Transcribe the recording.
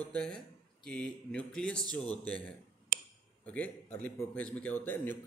होता है कि न्यूक्लियस जो होते हैं, okay, early prophase में क्या होता है,